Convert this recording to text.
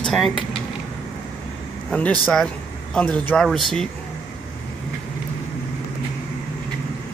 Tank on this side under the driver's seat.